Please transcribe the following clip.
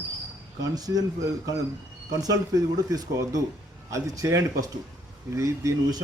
Consult fee కూడా తీసుకోవద్దు. అది చేయండి ఫస్ట్. ఇది దీని విషయం.